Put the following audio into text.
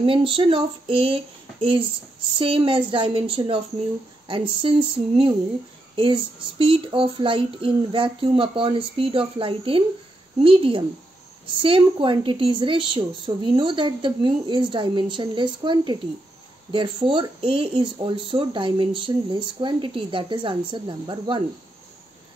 Dimension of A is same as dimension of mu, and since mu is speed of light in vacuum upon speed of light in medium, same quantities ratio. So we know that the mu is dimensionless quantity. Therefore, A is also dimensionless quantity. That is answer number 1.